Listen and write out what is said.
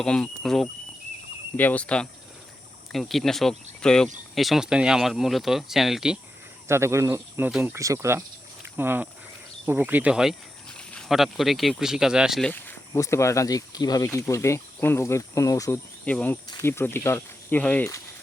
রকম রোগ ব্যবস্থা এবং কীটনাশক প্রয়োগ, এই সমস্ত নিয়ে আমার মূলত চ্যানেলটি, যাতে করে নতুন কৃষকরা উপকৃত হয়। হঠাৎ করে কেউ কৃষিকাজে আসলে বুঝতে পারে না যে কীভাবে কী করবে, কোন রোগের কোন ওষুধ এবং কী প্রতিকার কীভাবে।